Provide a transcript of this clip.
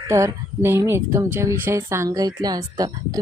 तर नेहमीच तुमच्याविषयी सांगितलं असतं.